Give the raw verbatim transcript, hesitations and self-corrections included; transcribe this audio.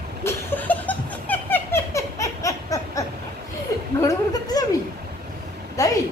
ঘুরু ঘুরু করতে যাবি? যাবি?